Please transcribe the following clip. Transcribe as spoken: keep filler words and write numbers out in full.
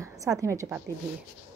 साथ ही में चपाती भी।